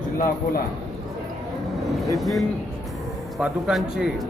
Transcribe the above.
जिल्हा अकोला येथील पादुकांचे.